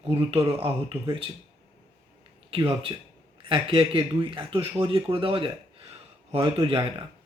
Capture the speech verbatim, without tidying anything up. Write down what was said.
গুরুতর আহত হয়েছেন। কী ভাবছেন, একে একে দুই এত সহজে করে দেওয়া যায়? হয়তো যায় না।